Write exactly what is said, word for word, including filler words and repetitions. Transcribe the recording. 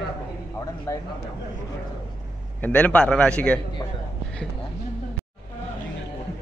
എന്തായാലും പറ റാഷിക്ക്.